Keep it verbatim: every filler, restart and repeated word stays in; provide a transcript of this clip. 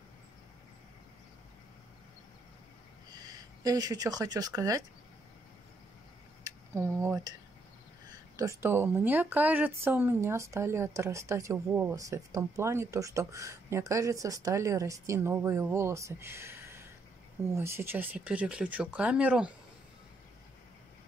Я еще что хочу сказать. Вот. То, что мне кажется, у меня стали отрастать волосы. В том плане, то, что, мне кажется, стали расти новые волосы. Вот, сейчас я переключу камеру.